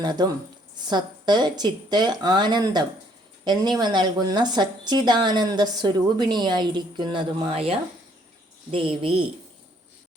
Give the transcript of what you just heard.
സത്ത്, ചിത്ത്, ആനന്ദം എന്നിവ നൽകുന്ന സച്ചിദാനന്ദ സ്വരൂപിണിയായിരിക്കുന്നതുമായ ദേവി.